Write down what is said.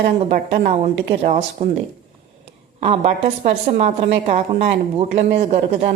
రంగు బట్ట నా ఒంటికి రాసుకుంది. ఆ బట్ట స్పర్శ మాత్రమే కాకుండా ఆయన బూట్ల మీద గరుకుదనం.